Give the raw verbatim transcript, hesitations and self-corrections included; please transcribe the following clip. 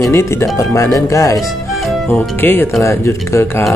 Ini tidak permanen guys. Oke, kita lanjut ke